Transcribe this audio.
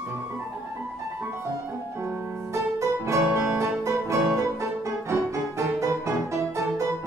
(no speech)